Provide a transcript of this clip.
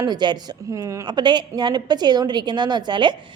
വിചാരിച്ചു. അപ്പോൾ ദേ ഞാനിപ്പോൾ ചെയ്തുകൊണ്ടിരിക്കുന്നതെന്ന് വെച്ചാൽ